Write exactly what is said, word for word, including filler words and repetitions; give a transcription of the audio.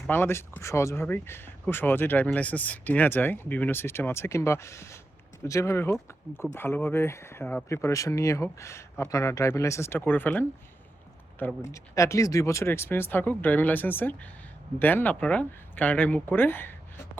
বাংলাদেশে খুব সহজভাবেই খুব সহজেই ড্রাইভিং লাইসেন্স নেওয়া যায়, বিভিন্ন সিস্টেম আছে, কিংবা যেভাবে হোক খুব ভালোভাবে প্রিপারেশন নিয়ে হোক আপনারা ড্রাইভিং লাইসেন্সটা করে ফেলেন। তারপর অ্যাটলিস্ট দুই বছরের এক্সপিরিয়েন্স থাকুক ড্রাইভিং লাইসেন্সের, দেন আপনারা কানাডায় মুভ করে।